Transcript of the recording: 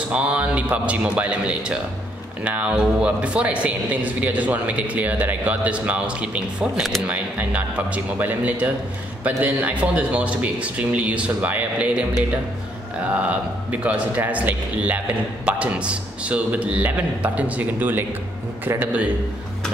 On the PUBG Mobile emulator. Now, before I say anything in this video, I just want to make it clear that I got this mouse keeping Fortnite in mind and not PUBG Mobile emulator. But then I found this mouse to be extremely useful while I play the emulator because it has like 11 buttons. So with 11 buttons, you can do like incredible.